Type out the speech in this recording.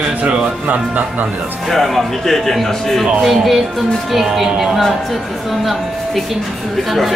それはなんでなんですか？いや、まあ未経験だし。年齢と未経験で、まあちょっとそんなもでき続かない。